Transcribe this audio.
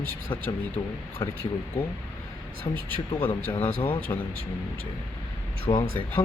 34.2도 가리키고 있고 37도가 넘지 않아서 저는 지금 이제 주황색.